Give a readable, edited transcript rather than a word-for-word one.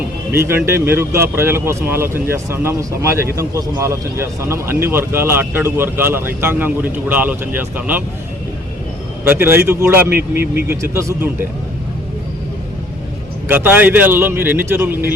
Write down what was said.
మీకంటే మెరుగ్గా ప్రజల కోసం ఆలోచన చేస్తున్నాం, సమాజ హితం కోసం ఆలోచన చేస్తున్నాం, అన్ని వర్గాల అట్టడుగు వర్గాల రైతాంగం గురించి కూడా ఆలోచన చేస్తున్నాం. ప్రతి రైతు కూడా మీకు చిత్తశుద్ధి ఉంటే గత 5 ఏళ్లలో మీరు ఎన్ని చెరువులు నీళ్ళు